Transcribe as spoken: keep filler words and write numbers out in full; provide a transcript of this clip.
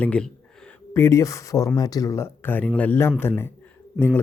അല്ലെങ്കിൽ P D F ഫോർമാറ്റിലുള്ള കാര്യങ്ങളെല്ലാം തന്നെ നിങ്ങൾ.